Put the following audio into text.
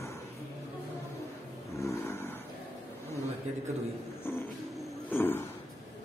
क्या दिक्कत हुई?